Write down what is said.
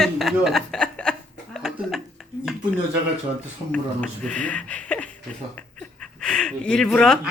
이거 어떤 이쁜 여자가 저한테 선물한 옷이거든요. 그래서 일부러?